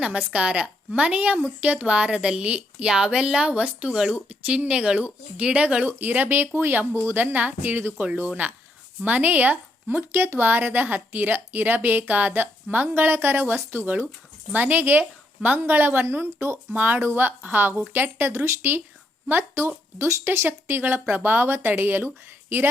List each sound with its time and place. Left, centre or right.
0.0 s a woman's voice: centre
5.8 s speech: right
16.7 s speech: right
18.3 s speech: right